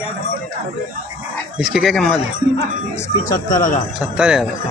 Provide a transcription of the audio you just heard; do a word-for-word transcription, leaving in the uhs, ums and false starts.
इसकी क्या कीमत है? इसकी सत्तर हजार. सत्तर हजार.